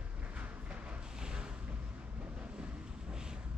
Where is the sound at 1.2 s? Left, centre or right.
Centre.